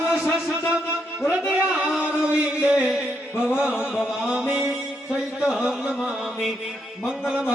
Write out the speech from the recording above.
સંતમ હૃદયારવિંદે ભવં ભવામી સહિતં Namami Mangalam.